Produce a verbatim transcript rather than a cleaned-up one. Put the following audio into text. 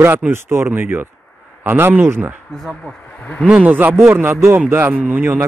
Обратную сторону идет. А нам нужно. На забор. Ну, на забор, на дом, да, у него на